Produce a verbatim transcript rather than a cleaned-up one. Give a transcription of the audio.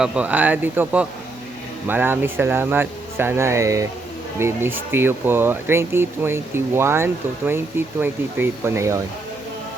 Opo, ah, dito po. Maraming salamat. Sana eh, we missed you po twenty twenty-one to twenty twenty-three po na yon.